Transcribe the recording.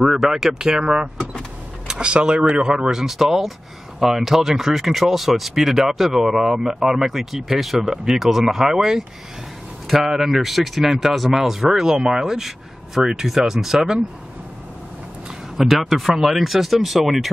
Rear backup camera, satellite radio hardware is installed. Intelligent cruise control, so it's speed adaptive. It will automatically keep pace with vehicles on the highway. Tad under 69,000 miles, very low mileage for a 2007. Adaptive front lighting system, so when you turn